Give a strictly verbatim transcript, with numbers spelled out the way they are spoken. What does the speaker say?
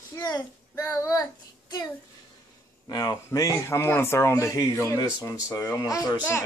Now, me, I'm gonna throw on the heat on this one, so I'm gonna throw some